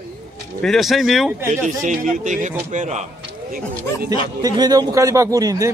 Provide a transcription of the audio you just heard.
Perdeu 100 mil. Perder 100 mil, tem que recuperar. Tem que vender um bocado de bacurim, né?